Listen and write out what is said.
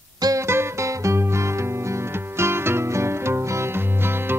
(no speech)